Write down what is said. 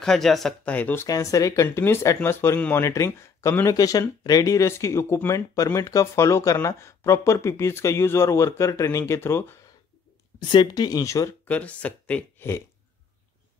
जा सकता है? तो उसका आंसर है continuous atmospheric monitoring, communication, ready rescue equipment, permit का फॉलो करना, प्रॉपर पीपीईज का यूज और वर्कर ट्रेनिंग के through safety ensure कर सकते हैं।